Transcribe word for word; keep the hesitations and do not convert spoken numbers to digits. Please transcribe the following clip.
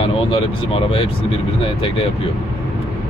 Yani onları bizim araba hepsini birbirine entegre yapıyor.